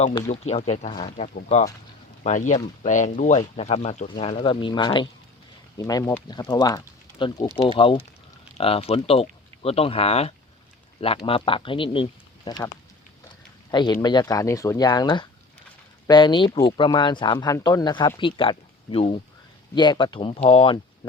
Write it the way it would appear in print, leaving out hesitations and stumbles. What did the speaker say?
ต้องเป็นยุคที่เอาใจทหารครับ ผมก็ มาเยี่ยมแปลงด้วยนะครับ มาตรวจงานแล้วก็มีไม้ ม็อบนะครับ เพราะว่าต้นโกโก้เขา ฝนตกก็ต้องหา หลักมาปักให้นิดนึงนะครับ ให้เห็นบรรยากาศในสวนยางนะ แปลงนี้ปลูกประมาณ 3,000 ต้นนะครับ พิกัดอยู่ แยกปฐมพร